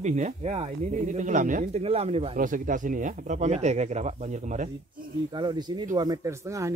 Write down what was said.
Lebih nih ya? Ya, ini tenggelam ya? Ini tenggelam ini, Pak. Terus sekitar sini ya. Berapa meter kira-kira, Pak, banjir kemarin? Kalau di sini 2,5 meter.